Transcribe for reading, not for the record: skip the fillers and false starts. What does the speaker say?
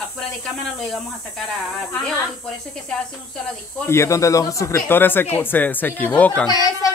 Afuera de cámara lo llegamos a sacar a video y por eso es que se hace un sola discordia. Y es donde los suscriptores se equivocan.